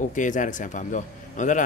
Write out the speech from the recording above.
Ok ra được sản phẩm rồi. Nó rất là.